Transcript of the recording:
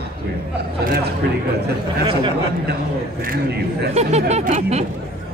So that's pretty good. That's a $1 value. That's unbelievable.